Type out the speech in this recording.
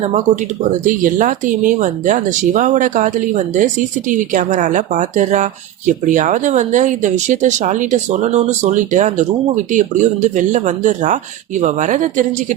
கூட்டிட்டு போறது எல்லாத்தையுமே வந்து அந்த சிவாவோட காதலி வந்து சிசிடிவி கேமரால பாத்துடுறா. எப்படியாவது வந்து இந்த விஷயத்த ஷாலினிட்ட சொல்லணும்னு சொல்லிட்டு அந்த ரூமை விட்டு எப்படியோ வந்து வெளில வந்துடுறா. இவ வரதை தெரிஞ்சுக்கிட்டு.